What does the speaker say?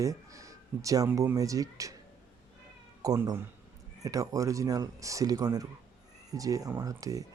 Jumbo magic condom, এটা original সিলিকনের, যে আমার হাতে।